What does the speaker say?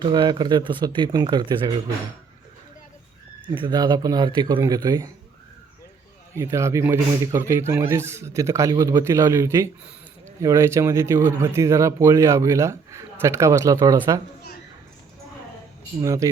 बाया करते तसं ती पण करते सगळे पूजा. इथे दादा पण आरती करून घेतोय. इथे अभि मध्ये मध्ये करतोय. इथं मध्येच तिथं खाली उदबत्ती लावली होती. एवढ्या याच्यामध्ये ती उदबत्ती जरा पोळली, अभिला चटका बसला थोडासा. मग आता.